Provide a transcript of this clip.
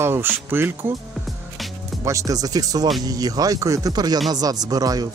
Шпильку. Бачите, зафіксував її гайкою. Тепер я назад збираю.